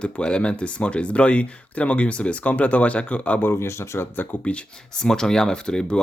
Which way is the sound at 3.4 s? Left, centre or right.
Left.